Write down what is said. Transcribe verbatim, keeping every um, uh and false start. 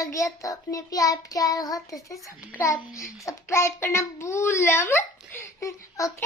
लगे तो अपने प्यार प्यार हाथ से सब्सक्राइब सब्सक्राइब करना भूलना मत। ओके।